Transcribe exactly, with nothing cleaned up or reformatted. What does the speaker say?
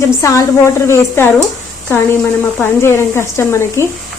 Salt water వేస్తారు, కానీ మనం ఆ పని చేయడం కష్టం మనకి.